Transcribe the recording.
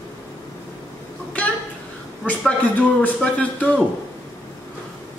Okay. Respect is due, respect is due.